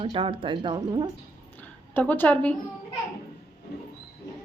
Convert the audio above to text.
ಆಟ ಆಡ್ತಾ ಇದ್ದ ಅವನು. ತಗೋ ಚಾರ್ವಿ.